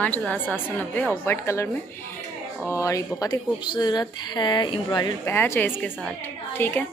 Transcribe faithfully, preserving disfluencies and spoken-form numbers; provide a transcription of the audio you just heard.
पाँच हज़ार सात सौ नब्बे और वाइट कलर में, और ये बहुत ही खूबसूरत है, एम्ब्रॉयडर्ड पैच है इसके साथ, ठीक है।